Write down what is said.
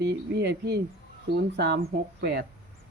VIP 0368